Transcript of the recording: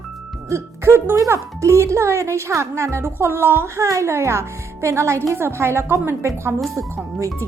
คือนุ้ยแบบกรี๊ดเลยในฉากนั้นนะทุกคนร้องไห้เลยอ่ะ เป็นอะไรที่เซอร์ไพรส์แล้วก็มันเป็นความรู้สึกของนุ้ยจ